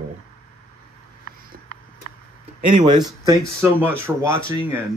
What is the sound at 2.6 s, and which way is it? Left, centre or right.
Speech, right.